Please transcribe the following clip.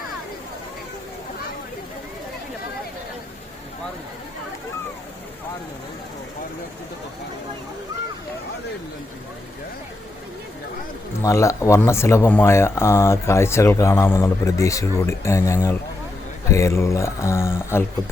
നല്ല വർണ്ണശലഭമായ കാഴ്ചകൾ കാണാമെന്നുള്ള പ്രതീക്ഷയോടുകൂടി ഞങ്ങൾ കേരള അല്പ.